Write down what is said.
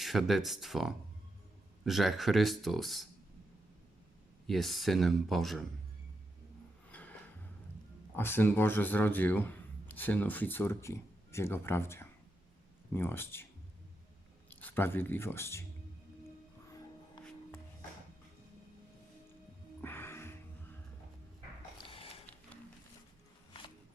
Świadectwo, że Chrystus jest Synem Bożym. A Syn Boży zrodził synów i córki w Jego prawdzie, miłości, sprawiedliwości.